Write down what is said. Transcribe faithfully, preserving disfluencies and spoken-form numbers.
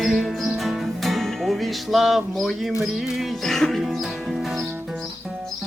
Увійшла в мої мрії.